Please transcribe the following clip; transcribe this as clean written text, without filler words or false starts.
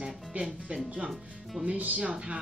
来变粉状，我们需要它。